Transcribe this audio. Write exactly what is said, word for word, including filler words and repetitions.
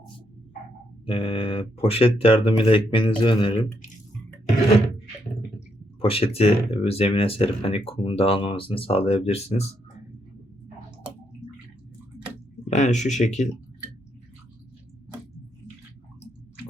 E, poşet yardımıyla ekmenizi öneririm. Poşeti zemine serip hani kumun dağılmamasını sağlayabilirsiniz. Ben şu şekil.